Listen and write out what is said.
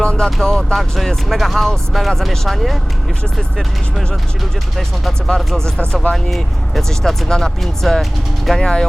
Wygląda to tak, że jest mega chaos, mega zamieszanie i wszyscy stwierdziliśmy, że ci ludzie tutaj są tacy bardzo zestresowani, jacyś tacy na napince, ganiają.